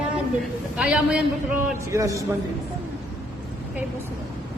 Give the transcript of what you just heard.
Kaya mo yan, Boss Rod. Sige na, Sis Banji. Kay Boss Rod.